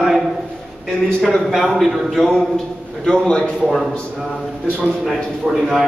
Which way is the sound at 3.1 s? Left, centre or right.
Centre.